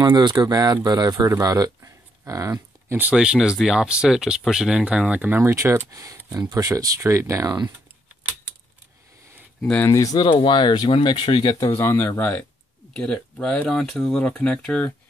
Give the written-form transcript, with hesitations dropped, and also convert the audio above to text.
One of those go bad, but I've heard about it. Installation is the opposite. Just push it in kind of like a memory chip and push it straight down. And then these little wires, you want to make sure you get those on there right. Get it right onto the little connector.